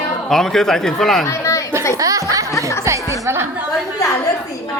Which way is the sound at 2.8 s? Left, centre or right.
Right.